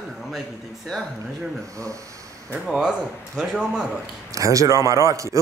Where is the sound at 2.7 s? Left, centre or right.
Centre.